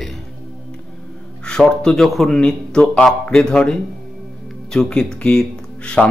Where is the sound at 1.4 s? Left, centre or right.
Centre.